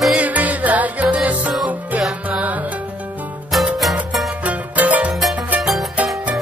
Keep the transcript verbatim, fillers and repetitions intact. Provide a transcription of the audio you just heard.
Mi vida yo te supe amar.